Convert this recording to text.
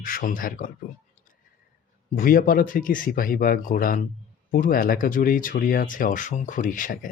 সন্ধ্যার গল্প। ভুইয়াপাড়া থেকে সিপাহীবাগ, গোড়ান পুরো এলাকা জুড়েই ছড়িয়ে আছে অসংখ্য রিকশা।